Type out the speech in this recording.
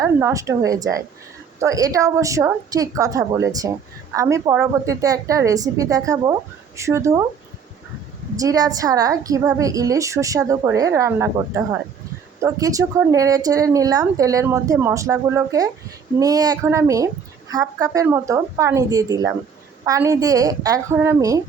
নষ্ট হয়ে যায়। তো এটা অবশ্য ঠিক কথা বলেছে। আমি পরবর্তীতে একটা রেসিপি দেখাবো শুধু জিরা ছাড়া কিভাবে ইলিশ সুস্বাদু করে রান্না করতে হয়। তো কিছুক্ষণ নেড়ে চেড়ে নিলাম তেলের মধ্যে মশলাগুলোকে নিয়ে এখন আমি হাফ কাপের মতো পানি দিয়ে দিলাম। পানি দিয়ে এখন আমি